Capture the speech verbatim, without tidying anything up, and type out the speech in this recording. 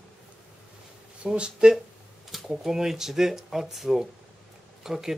そしてここの位置で圧をかけ。